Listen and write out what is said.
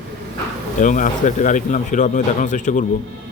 এবং আজকে একটা গাড়ি কিনলাম, সেটাও আপনাকে দেখানোর চেষ্টা করব।